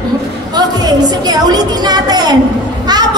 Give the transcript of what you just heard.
Okay, sige, ulitin natin.